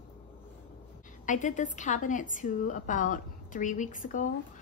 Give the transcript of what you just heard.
I did this cabinet too about 3 weeks ago.